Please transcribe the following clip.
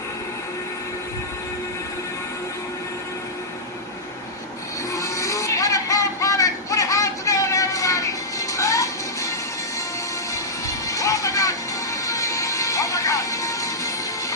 What a power pilot! Put your hands together, everybody! Oh my God! Oh my God!